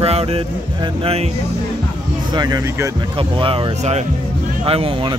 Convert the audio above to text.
Crowded at night. It's not gonna be good in a couple hours. I won't want to.